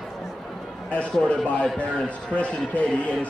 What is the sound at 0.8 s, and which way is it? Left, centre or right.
A man's voice, left.